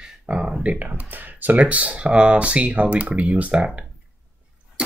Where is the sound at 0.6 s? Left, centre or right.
Right.